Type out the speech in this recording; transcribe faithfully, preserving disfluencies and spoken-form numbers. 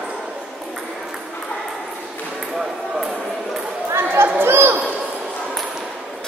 Two.